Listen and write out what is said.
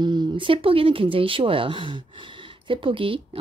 세포기는 굉장히 쉬워요. 세포기.